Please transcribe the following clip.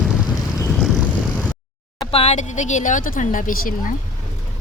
पहाड तिथे गेल्यावर तो थंडा पेशील ना.